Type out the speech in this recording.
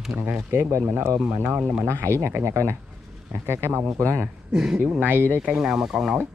Kế bên mà nó ôm mà nó hẩy nè cả nhà coi nè. Cái mông của nó nè, kiểu này đây cây nào mà còn nổi.